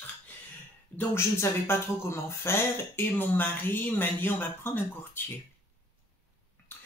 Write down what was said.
Donc je ne savais pas trop comment faire et mon mari m'a dit on va prendre un courtier.